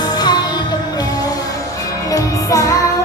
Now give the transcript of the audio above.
ให้กำเนิดหนุ่มสาว